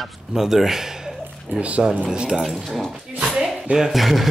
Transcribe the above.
Mother, your son is dying. You're sick? Yeah.